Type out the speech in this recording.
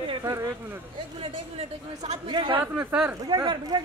Sir एक minute, एक minute, एक मिनट, एक मिनट, साथ में, साथ में सर। भैया।